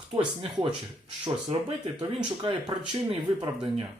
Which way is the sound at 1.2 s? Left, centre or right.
Right.